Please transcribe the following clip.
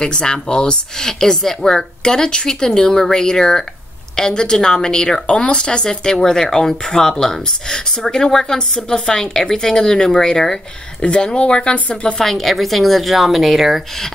Examples is that we're going to treat the numerator and the denominator almost as if they were their own problems. So we're going to work on simplifying everything in the numerator, then we'll work on simplifying everything in the denominator,